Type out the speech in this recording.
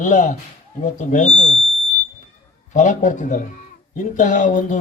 ಎಲ್ಲ ಇವತ್ತು ಬೆಳೆದು ಫಲ ಕೊಡ್ತಿದ್ದಾರೆ. ಇಂತಹ ಒಂದು.